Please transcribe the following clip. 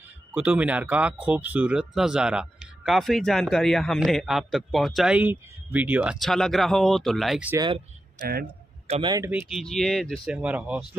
कुतुब मीनार का खूबसूरत नज़ारा। काफ़ी जानकारियाँ हमने आप तक पहुंचाई। वीडियो अच्छा लग रहा हो तो like, share and comment भी कीजिए, जिससे हमारा हौसला।